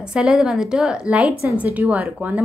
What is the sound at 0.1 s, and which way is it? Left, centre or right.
A woman's voice, centre.